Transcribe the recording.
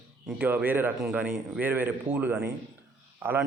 ఇంకా వేరే రకం కానీ వేరే వేరే పూలు కానీ అలాంటి.